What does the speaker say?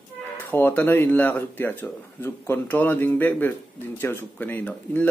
Thaw ta naw inla ka zuk tia chu, zuk control-na ding bek bek ding cheu zuk ka nei nawh. In lo